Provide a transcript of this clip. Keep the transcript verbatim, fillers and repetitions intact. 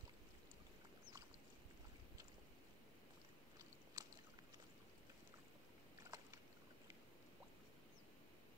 (no speech)